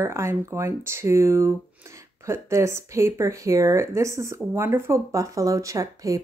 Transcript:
I'm going to put this paper here. This is wonderful buffalo check paper.